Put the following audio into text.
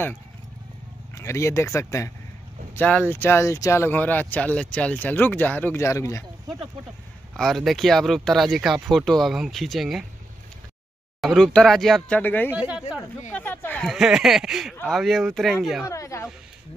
और ये देख सकते हैं, चल चल चल घोड़ा चल चल चल, रुक जा रुक जा रुक जा। और देखिए अब रूपतारा जी का फोटो अब हम खींचेंगे। अब रूपतारा जी आप चढ़ गई, अब ये उतरेंगे अब।